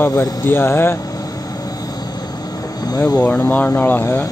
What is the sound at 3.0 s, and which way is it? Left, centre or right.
Speech, centre.